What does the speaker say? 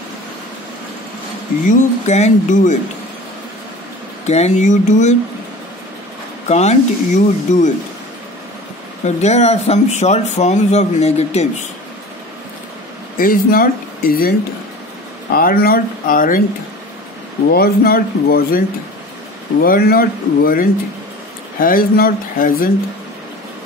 You can do it. Can you do it? Can't you do it? So there are some short forms of negatives. Is not, isn't, are not, aren't, was not, wasn't, were not, weren't, has not, hasn't.